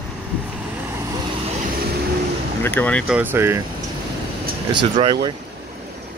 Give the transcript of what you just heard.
Mira qué bonito ese driveway.